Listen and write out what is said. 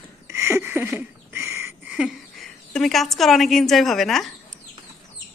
তুমি কাজ করো অনেক এনজয় ভাবে না?